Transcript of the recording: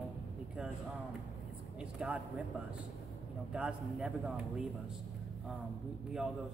Because it's God with us. You know, God's never gonna leave us. We all go.